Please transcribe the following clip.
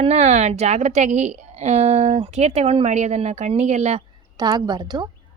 ಜಾಗ್ರತೆಯಾಗಿ care ತಗೊಂಡು ಮಾಡಿ, ಅದನ್ನು ಕಣ್ಣಿಗೆಲ್ಲ ತಾಗಬಾರ್ದು.